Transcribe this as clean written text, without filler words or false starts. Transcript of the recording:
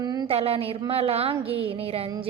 Kuntala నిర్మలాంగి.